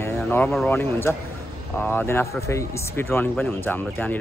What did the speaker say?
Normal running हुन्छ, then after फेरि speed running पनि हुन्छ हाम्रो त्यहाँनिर।